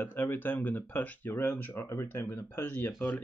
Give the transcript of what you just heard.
That every time I'm gonna push the orange or every time I'm gonna push the apple,